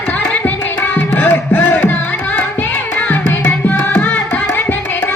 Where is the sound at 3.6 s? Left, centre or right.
Left.